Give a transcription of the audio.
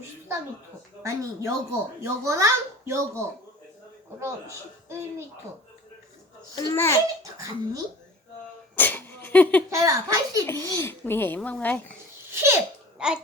14m. 아니, 여거랑 여거. 그럼 11m. 엄마. 11m 갔니? 잠깐만, 82. Nguy hiểm không ơi? 10.